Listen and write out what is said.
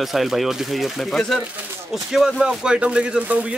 साहिल भाई और दिखाइए अपने पास। ठीक है सर, उसके बाद मैं आपको आइटम लेके चलता हूँ भैया।